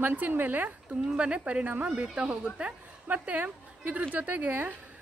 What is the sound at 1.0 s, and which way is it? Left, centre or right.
Speech, centre.